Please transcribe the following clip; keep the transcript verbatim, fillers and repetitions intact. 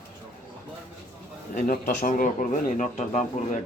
এই নটটা সংগ্রহ করবেন। এই নটটার দাম পড়বে।